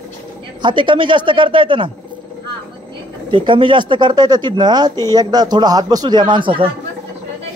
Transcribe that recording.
हा, ते कमी जास्त करता येतं ना. ते कमी जास्त करता येतं तिथनं. ते एकदा थोडा हात बसू द्या माणसाचा.